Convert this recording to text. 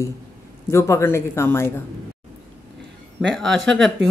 जो पकड़ने के काम आएगा। मैं आशा करती हूँ।